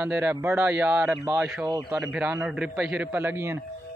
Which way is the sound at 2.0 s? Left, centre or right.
Right.